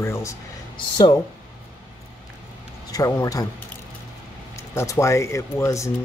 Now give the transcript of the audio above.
Rails. So let's try it one more time. That's why it was